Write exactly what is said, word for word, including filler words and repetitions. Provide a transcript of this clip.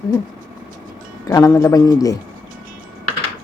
കാണാൻ നല്ല ഭംഗിയില്ലേ?